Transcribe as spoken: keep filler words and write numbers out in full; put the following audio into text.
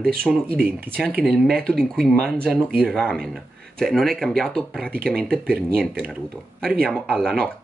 Sono identici anche nel metodo in cui mangiano il ramen. Cioè, non è cambiato praticamente per niente Naruto. Arriviamo alla notte.